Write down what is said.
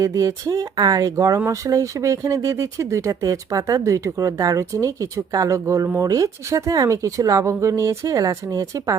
দিয়েছি। আর এই গরম মশলা হিসেবে এখানে দিয়ে দিচ্ছি 2টা তেজপাতা, 2 টুকরো দারুচিনি, কিছু কালো গোলমরিচ, সাথে আমি কিছু লবঙ্গ নিয়েছি, এলাচ নিয়েছি,